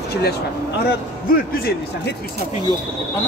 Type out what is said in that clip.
Fikirləşmə. Ara vur, düz eləyirsən, heç bir səhvin yoxdur. Amma